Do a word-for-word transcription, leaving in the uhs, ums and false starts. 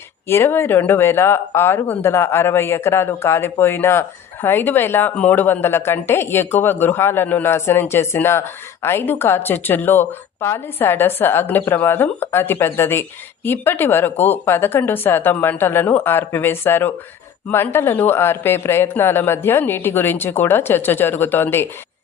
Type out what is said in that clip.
ఇరవై రెండు వేల ఆరు వందల అరవై ఎకరాలు కాలిపోయిన, ఐదు వేల మూడు వందల కంటే ఎక్కువ గృహాలను నాశనం చేసిన ఐదు కార్చిచ్చుల్లో పాలిసాడెస్ అగ్ని ప్రమాదం అతిపెద్దది. ఇప్పటి వరకు పదకొండు శాతం మంటలను ఆర్పివేశారు. మంటలను ఆర్పే ప్రయత్నాల మధ్య నీటి గురించి కూడా చర్చ జరుగుతోంది.